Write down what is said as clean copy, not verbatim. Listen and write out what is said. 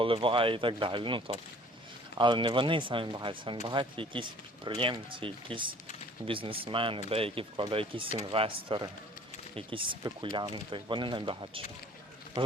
Поливає і так далі. Ну, тобто. Але не вони самі багаті, самі багаті якісь підприємці, якісь бізнесмени, деякі вкладають, якісь інвестори, якісь спекулянти. Вони найбагатші.